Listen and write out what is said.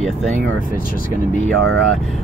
A thing or if it's just going to be our